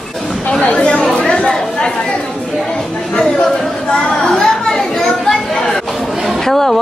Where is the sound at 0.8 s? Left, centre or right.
Centre.